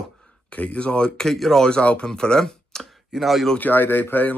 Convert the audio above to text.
Keep your eyes open for them. You know you love JDP and